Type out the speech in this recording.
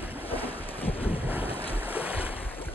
(no speech)